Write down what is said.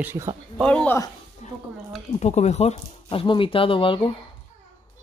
Hija. Hola. Un poco mejor. Un poco mejor. ¿Has vomitado o algo?